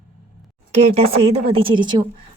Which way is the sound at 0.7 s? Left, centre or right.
Right.